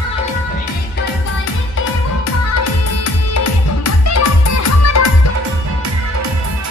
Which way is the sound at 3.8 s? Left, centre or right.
Left.